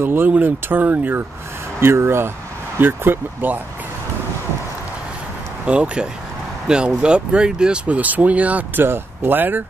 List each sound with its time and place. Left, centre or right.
0.0 s speech: right
1.8 s speech: right
5.7 s speech: centre